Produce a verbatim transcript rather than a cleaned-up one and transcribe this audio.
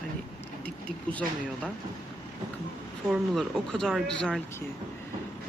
Hani dik dik uzamıyor da. Bakın formları o kadar güzel ki.